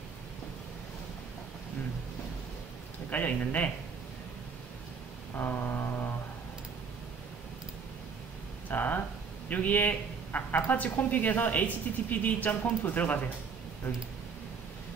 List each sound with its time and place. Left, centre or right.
3.1 s speech: left
5.3 s a sound: left
8.6 s speech: left